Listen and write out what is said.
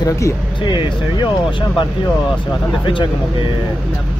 Jerarquía. Sí, se vio ya en partido hace bastante fecha como que